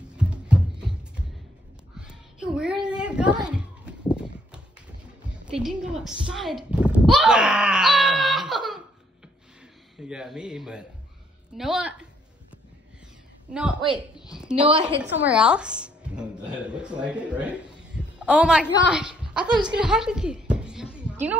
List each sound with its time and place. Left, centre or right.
0.2 s music: centre
2.0 s a sound: centre
3.4 s children playing: centre
5.5 s speech: centre
9.9 s speech: centre
13.5 s a woman's voice: centre
14.7 s a woman's voice: right
15.1 s a woman's voice: centre
18.9 s a sound: centre